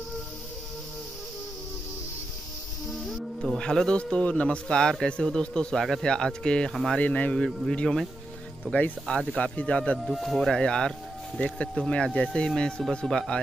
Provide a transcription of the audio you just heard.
तो हेलो दोस्तों, नमस्कार, कैसे हो दोस्तों? स्वागत है आज के हमारे नए वीडियो में। तो गाइस आज काफ़ी ज़्यादा दुख हो रहा है यार, देख सकते हो मैं आज जैसे ही मैं सुबह सुबह आया।